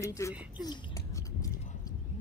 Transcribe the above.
Do.